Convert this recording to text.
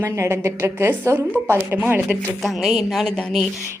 நடந்துட்டுருக்கு. ஸோ ரொம்ப பதட்டமாக அழுதுட்டுருக்காங்க. என்னால் தானே.